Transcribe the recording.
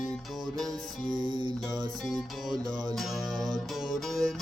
Do, re, si, la, si, do, la, la, do, re.